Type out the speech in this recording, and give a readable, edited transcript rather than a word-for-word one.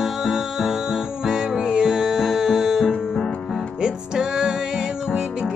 Marianne, it's time that we begin.